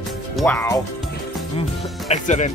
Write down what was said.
Wow. Excellent.